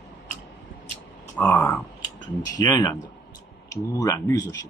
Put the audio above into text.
啊，纯天然的，无污染绿色食品。